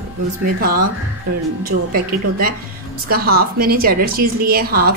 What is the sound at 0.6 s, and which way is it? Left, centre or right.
Speech, right.